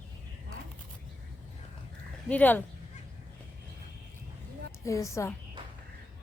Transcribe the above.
বিড়াল। এই যে চা।